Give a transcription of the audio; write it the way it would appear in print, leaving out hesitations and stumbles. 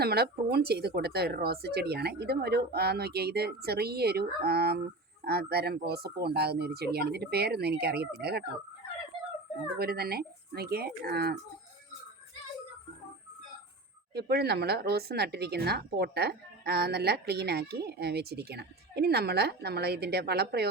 നമ്മൾ പ്രൂൺ ചെയ്ത് കൊടുത്ത ഒരു റോസ് ചെടിയാണ്. ഇതും ഒരു നോക്കിയാൽ ഇത് ചെറിയൊരു തരം റോസപ്പൂ ഉണ്ടാകുന്ന ഒരു ചെടിയാണ്. ഇതിന്റെ പേരൊന്നും എനിക്കറിയത്തില്ല കേട്ടോ. അതുപോലെ തന്നെ നോക്കിയേ, എപ്പോഴും നമ്മൾ റോസ് നട്ടിരിക്കുന്ന പോട്ട് നല്ല ക്ലീനാക്കി വെച്ചിരിക്കണം. ഇനി നമ്മൾ ഇതിന്റെ വളപ്രയോഗം.